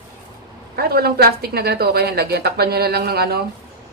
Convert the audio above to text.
Kahit walang plastic na ganito, okay lang lagyan. Takpan nyo na lang ng ano,